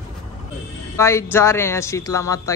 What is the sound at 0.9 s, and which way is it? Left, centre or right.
Speech, centre.